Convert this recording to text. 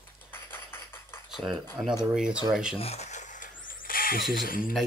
So another reiteration, this is